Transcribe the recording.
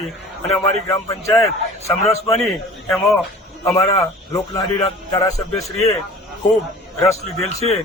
અને અમારી ગ્રામ પંચાયત સમરસ બની એમાં અમારા લોકલાડીલા ધારાસભ્યશ્રીએ ખૂબ રસ લીધેલ છે.